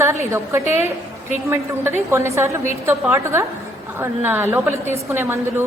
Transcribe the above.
ఇది ఒక్కటే ట్రీట్మెంట్ ఉంటుంది. కొన్నిసార్లు వీటితో పాటుగా లోపలికి తీసుకునే మందులు.